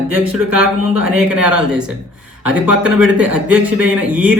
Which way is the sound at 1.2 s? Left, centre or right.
Centre.